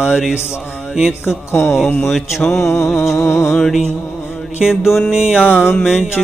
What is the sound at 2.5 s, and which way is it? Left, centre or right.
Mantra, left.